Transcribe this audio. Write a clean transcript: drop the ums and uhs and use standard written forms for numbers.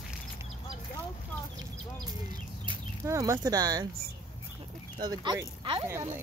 Oh, Mastodons. Another great family.